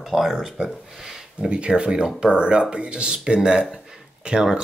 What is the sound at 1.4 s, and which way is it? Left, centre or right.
Speech, centre.